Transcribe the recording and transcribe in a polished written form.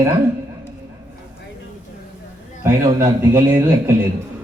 పైన ఉన్నారు, దిగలేరు, ఎక్కలేరు.